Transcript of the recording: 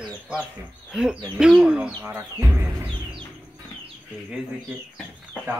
Despacio. Venimos, lo vamos a dejar aquí, miren. Fíjense que está.